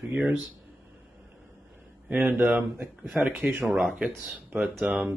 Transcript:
2 years. And we've had occasional rockets, but